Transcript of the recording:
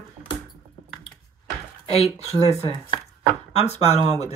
Eight, listen, I'm spot on with